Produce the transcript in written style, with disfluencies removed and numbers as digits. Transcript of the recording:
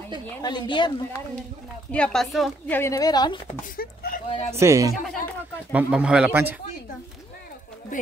Al invierno. Ya pasó, ya viene verano. Sí. Vamos a ver la pancha.